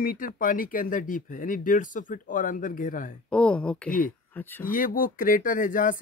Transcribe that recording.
Metre पानी के अंदर डीप है, यानी 150 फीट और अंदर गहरा है। ओह, ओके। ये अच्छा। ये वो क्रेटर है जहाँ से।